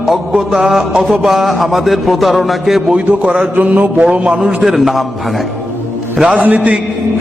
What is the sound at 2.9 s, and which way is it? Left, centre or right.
Speech, right.